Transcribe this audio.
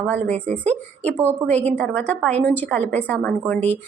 ఆవాలు వేసేసి ఈ పోపు వేగిన తర్వాత పైనుంచి కలిపేసామనుకోండి.